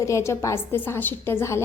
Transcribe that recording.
तर याच्या 5 ते 6 शिट्ट्या झाल्या.